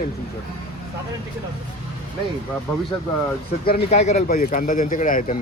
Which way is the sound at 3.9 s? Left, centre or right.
Left.